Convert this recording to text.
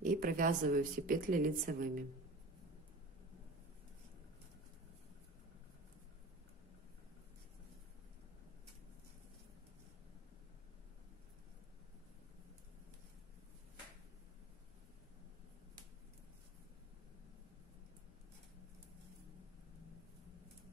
И провязываю все петли лицевыми.